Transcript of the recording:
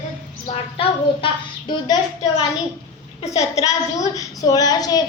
वाटा होता. दुर्दैवाने 17 जून 1600.